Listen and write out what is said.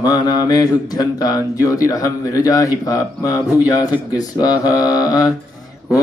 मानामे शुध्यन्तां ज्योतिरहं विरजाहि पाप्मा भूयासग् स्वाहा।